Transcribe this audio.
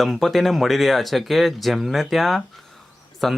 દંપતીને મળી રહ્યા છે કે જેમને ત્યાં.